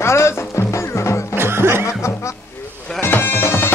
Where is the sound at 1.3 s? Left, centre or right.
Right.